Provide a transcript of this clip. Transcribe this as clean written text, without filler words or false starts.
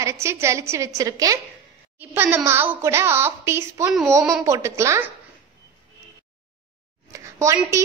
அரைச்சி ஜலிச்சு வச்சிருக்கேன். இப்போ அந்த மாவு கூட 1/2 டீஸ்பூன் ஓமம் போட்டுக்கலாம். 1 டீ.